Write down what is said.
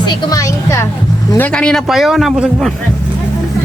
Kasi kumain ka. Hindi, kanina pa yun. Nabusog pa.